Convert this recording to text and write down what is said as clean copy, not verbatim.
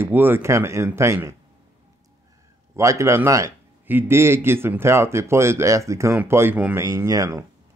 It was kind of entertaining. Like it or not, he did get some talented players to actually come play for him in Indiana.